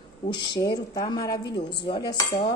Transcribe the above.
O cheiro tá maravilhoso. E olha só.